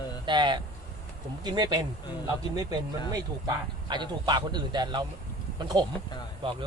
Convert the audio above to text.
แต่ผมกินไม่เป็น เรากินไม่เป็นมันไม่ถูกปาก อาจจะถูกปากคนอื่นแต่เรา มันขม ใช่ บอกเลย